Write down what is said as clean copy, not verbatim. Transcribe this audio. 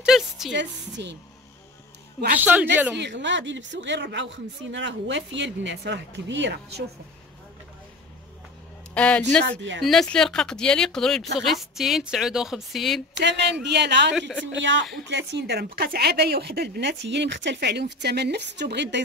حتى 60. حتى 60. بالشال ديالهم. اللي غلاض يلبسوا غير 54، راه وافيه البنات، راه كبيرة. شوفوا. الناس اللي رقاق ديالي يقدروا يلبسوا غير 60، 59. الثمن ديالها 330 درهم. بقات عباية وحده البنات هي اللي مختلفة عليهم في الثمن، نفس الثوب غير.